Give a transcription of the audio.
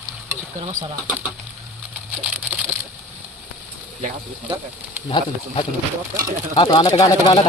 Chicken मसाला. हात हात हात आला का, आला का, आला.